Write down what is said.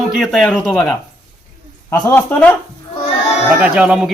ज्वालामुखी तयार होतो बघा. असंच असतं ना? बघा, ज्वालामुखी.